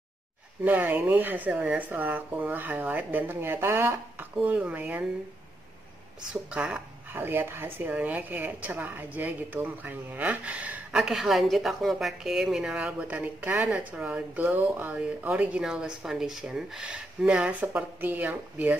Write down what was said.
Nah, ini hasilnya setelah aku nge-highlight dan ternyata aku lumayan suka lihat hasilnya, kayak cerah aja gitu mukanya. Oke, lanjut aku mau pakai Mineral Botanica Natural Glow Original Loose Foundation. Nah, seperti yang biasa.